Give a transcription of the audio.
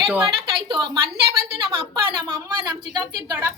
ಏನ್ ಮಾಡಕ್ಕಾಯ್ತು? ಮೊನ್ನೆ ಬಂದು ನಮ್ಮ ಅಪ್ಪ, ನಮ್ಮ ಅಮ್ಮ, ನಮ್ಮ ಚಿಕ್ಕಪ್ಪ, ದೊಡ್ಡಪ್ಪ.